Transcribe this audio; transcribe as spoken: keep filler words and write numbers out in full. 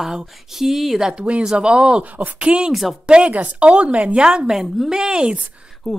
He that wins of all, of kings, of beggars, old men, young men, maids, who